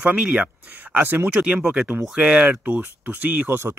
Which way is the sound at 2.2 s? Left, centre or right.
Right.